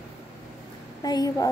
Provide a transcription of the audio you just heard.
طيب.